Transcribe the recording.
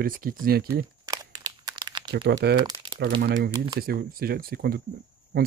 Esse kitzinho aqui, que eu tô até programando aí um vídeo, não sei se quando